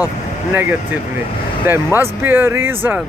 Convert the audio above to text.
negatively. There must be a reason.